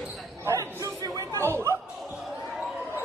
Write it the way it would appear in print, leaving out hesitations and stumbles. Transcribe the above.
Hey, Juicy with the.